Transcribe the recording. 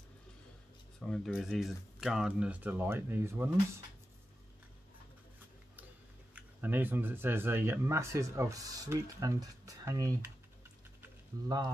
So what I'm going to do is these are Gardener's Delight, these ones. And these ones, it says masses of sweet and tangy.